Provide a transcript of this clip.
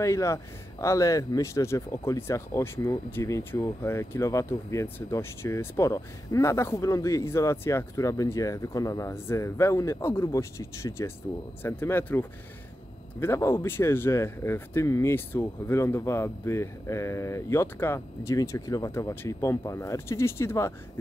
Maila, ale myślę, że w okolicach 8-9 kW, więc dość sporo. Na dachu wyląduje izolacja, która będzie wykonana z wełny o grubości 30 cm. Wydawałoby się, że w tym miejscu wylądowałaby Jotka 9 kW, czyli pompa na R32.